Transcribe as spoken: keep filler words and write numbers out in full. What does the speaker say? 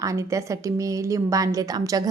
आणि त्यासाठी मी लिंब आणलेत आमच्या.